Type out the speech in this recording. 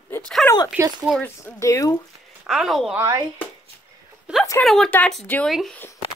It's kind of what PS4s do. I don't know why, but that's kind of what that's doing.